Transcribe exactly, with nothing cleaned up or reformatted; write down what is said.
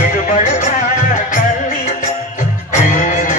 ಇದು ಬಳಕ.